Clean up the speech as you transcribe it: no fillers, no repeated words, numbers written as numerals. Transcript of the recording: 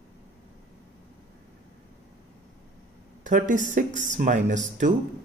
36 minus 2.